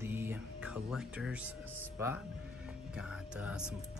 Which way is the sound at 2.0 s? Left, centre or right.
Centre.